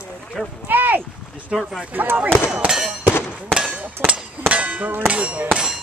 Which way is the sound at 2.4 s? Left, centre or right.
Centre.